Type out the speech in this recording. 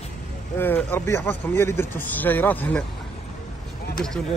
ربي يحفظكم يا اللي درتوا الشجيرات هنا، درتوا.